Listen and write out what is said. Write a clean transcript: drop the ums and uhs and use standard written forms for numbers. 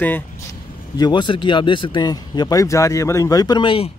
ये वॉशर की आप देख सकते हैं ये पाइप जा रही है, मतलब इन वाइपर में ही।